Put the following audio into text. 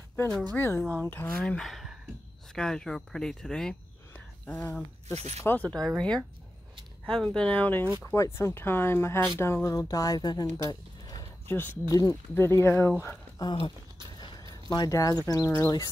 Been a really long time. Sky's real pretty today. This is Closet Diver here. Haven't been out in quite some time. I have done a little diving, but just didn't video. My dad's been really